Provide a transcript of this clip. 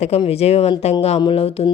పథకం విజయవంతంగా అమలవుతుందో.